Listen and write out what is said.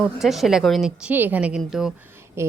হচ্ছে সেলাই করে নিচ্ছি। এখানে কিন্তু।